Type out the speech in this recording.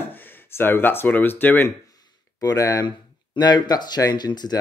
So that's what I was doing. But no, that's changing today.